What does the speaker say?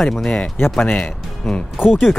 りもね、やっぱね、うん、高級感。